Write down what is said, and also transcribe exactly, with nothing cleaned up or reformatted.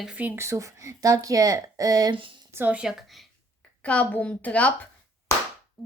Thingsów takie y, coś jak Kaboom Trap.